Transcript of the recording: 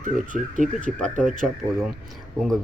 வச்சு தீக்குச்சி பற்ற வச்சா போதும், உங்கள்.